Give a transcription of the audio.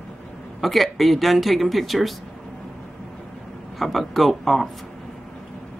Okay, are you done taking pictures? How about go off?